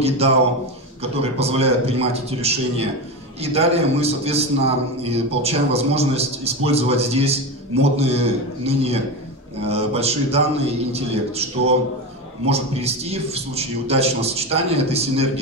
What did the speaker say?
DAO, которые позволяют принимать эти решения. И далее мы, соответственно, получаем возможность использовать здесь модные ныне большие данные и интеллект, что может привести в случае удачного сочетания этой синергии.